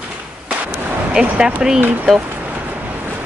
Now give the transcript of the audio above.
Está frito.